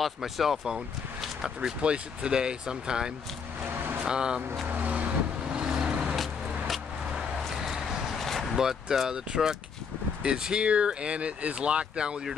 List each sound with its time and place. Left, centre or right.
0.0 s speech: centre
1.2 s a sound: centre
1.8 s speech: centre
3.7 s vehicle: right
4.0 s speech: centre
4.6 s vehicle: right; by 6.1 s centre
7.5 s a sound: centre
8.2 s vehicle: centre
8.5 s speech: centre